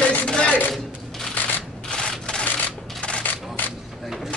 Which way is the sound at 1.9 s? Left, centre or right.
Left.